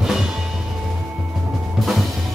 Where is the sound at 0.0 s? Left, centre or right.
Centre.